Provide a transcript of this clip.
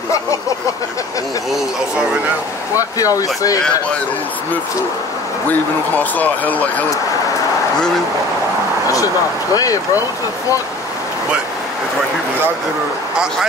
The whole hood outside right now. Why he always like say that? Everybody, the whole Smith waving on my side, hella like hella women. That shit not playing, bro. What the fuck? But it's the right people. I